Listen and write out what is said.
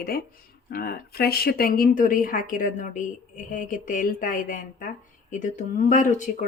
ಇದೆ. ಫ್ರೆಶ್ ತೆಂಗಿನ ತುರಿ ಹಾಕಿರೋದು ನೋಡಿ ಹೇಗೆ ತೇಲ್ತಾ ಇದೆ ಅಂತ. ಇದು ತುಂಬ ರುಚಿ.